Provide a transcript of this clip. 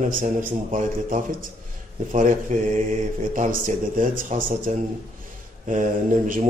نفسها نفس المباريات اللي طافت. الفريق في إطار الاستعدادات، خاصة أن المجموعة.